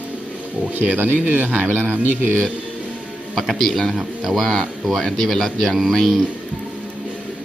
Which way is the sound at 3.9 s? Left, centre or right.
Centre.